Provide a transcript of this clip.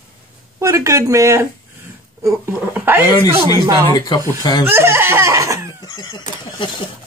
What a good man. I only sneezed on it a couple times.